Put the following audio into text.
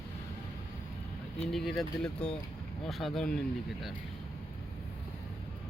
Indicator দিলে তো অসাধারণ ইন্ডিকেটার।